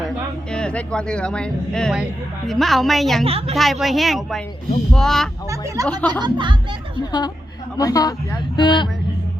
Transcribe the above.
เออ ใส่ก่อน เออ เอาไหม เออ เอาไหม สิมาเอาไม้หยัง ถ่ายไปแห้ง เอาไหม บ่ เอาไหม บ่ บ่ เอาไหม บ่ เออ